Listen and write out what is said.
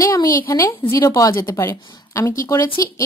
আমি এখানে 0 পাওয়া যেতে পারে। আমি কি করেছি?